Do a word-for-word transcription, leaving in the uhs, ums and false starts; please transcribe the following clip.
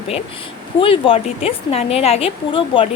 ফুল বডিতে স্নানের আগে পুরো বডি।